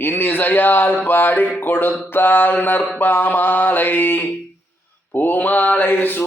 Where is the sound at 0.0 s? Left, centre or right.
Left.